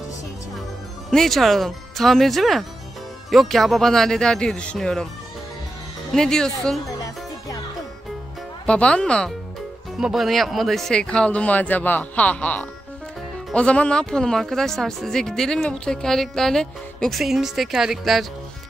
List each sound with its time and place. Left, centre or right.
1.1 s speech: centre
6.1 s speech: centre
7.0 s music: left
8.6 s speech: centre
9.9 s speech: centre
11.0 s speech: centre